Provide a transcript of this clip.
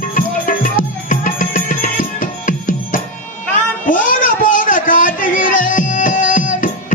போக போக காட்டுகிறேன்.